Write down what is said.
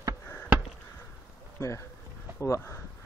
Yeah, all that.